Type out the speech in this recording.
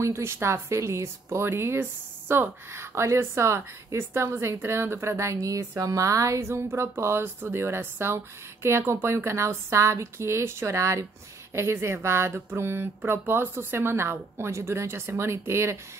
Muito está feliz por isso. Olha só, estamos entrando para dar início a mais um propósito de oração. Quem acompanha o canal sabe que este horário é reservado para um propósito semanal, onde durante a semana inteira